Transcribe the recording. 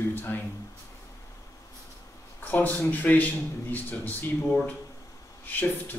Time. Concentration in the eastern seaboard, shift to